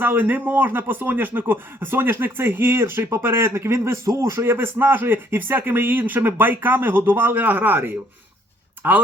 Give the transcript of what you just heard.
Не можна по соняшнику, соняшник — це гірший попередник, він висушує, виснажує, і всякими іншими байками годували аграріїв. Але